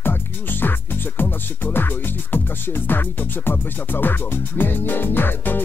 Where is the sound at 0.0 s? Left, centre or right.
Left.